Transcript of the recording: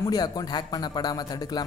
நம்முடைய account hack பண்ணப்படாமல் தடுக்கலாம்.